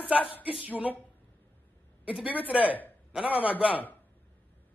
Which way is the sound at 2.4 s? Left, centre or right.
Right.